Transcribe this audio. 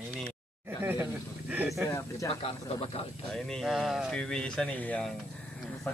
Ini. Bisa pecah. Bakar, bakar. Nah, ini PW sani yang.